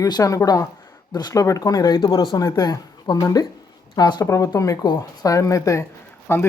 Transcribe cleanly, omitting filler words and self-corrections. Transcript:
ఈ విషయాన్ని కూడా దృష్టిలో పెట్టుకొని రైతు భరోసాను అయితే పొందండి. రాష్ట్ర ప్రభుత్వం మీకు సాయాన్ని అయితే.